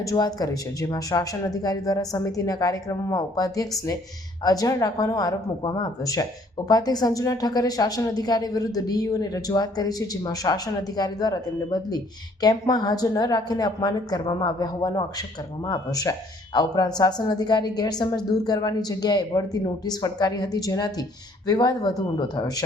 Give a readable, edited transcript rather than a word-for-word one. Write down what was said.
રજૂઆત કરી છે, જેમાં શાસન અધિકારી દ્વારા સમિતિના કાર્યક્રમોમાં ઉપાધ્યક્ષને અજાણ રાખવાનો આરોપ મૂકવામાં આવ્યો છે. ઉપાધ્યક્ષ અંજના ઠક્કરે શાસન અધિકારી વિરુદ્ધ ડીઈઓને રજૂઆત કરી છે, જેમાં શાસન અધિકારી દ્વારા તેમને બદલી કેમ્પમાં હાજર ન રાખીને અપમાનિત કરવામાં આવ્યા હોવાનો આક્ષેપ કરવામાં આવ્યો છે. આ ઉપરાંત શાસન અધિકારી ગેરસમજ દૂર કરવાની જગ્યાએ વળતી નોટિસ ફટકારી હતી, જેનાથી વિવાદ વધુ ઊંડો થયો છે.